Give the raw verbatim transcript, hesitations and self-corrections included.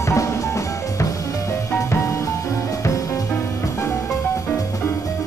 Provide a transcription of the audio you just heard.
(no speech)